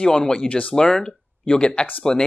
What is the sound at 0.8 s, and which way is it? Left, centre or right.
Speech, centre.